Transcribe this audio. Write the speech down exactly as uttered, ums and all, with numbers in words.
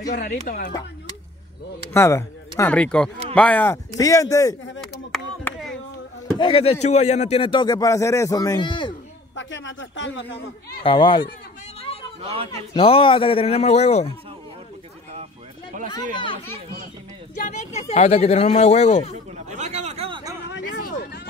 Algo rarito, va. Nada. Ah, rico. Vaya, siguiente. Es que este chuga ya no tiene toque para hacer eso, men. ¿Para qué mandó esta alma, cama? Cabal. No, hasta que terminemos el juego. Hola, sí, hola, sí, hola, sí, medio. Hasta que terminemos el juego. Cama, cama, cama.